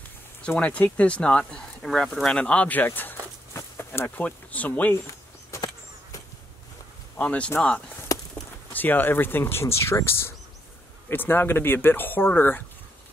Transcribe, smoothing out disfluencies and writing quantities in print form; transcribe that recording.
So when I take this knot and wrap it around an object, and I put some weight on this knot, see how everything constricts? It's now going to be a bit harder.